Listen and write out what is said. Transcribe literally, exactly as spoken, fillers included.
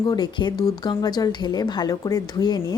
রেখে দুধ গঙ্গা জল ঢেলে ভালো করে ধুয়ে নিয়ে।